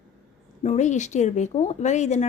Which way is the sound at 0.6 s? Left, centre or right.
Left.